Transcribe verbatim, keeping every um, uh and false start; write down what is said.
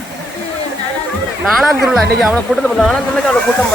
நாலாம் திருவிழா. இன்னைக்கு அவ்வளோ கூட்டம், நாலாம் திருவிழாக்கு அவ்வளோ கூட்டம்.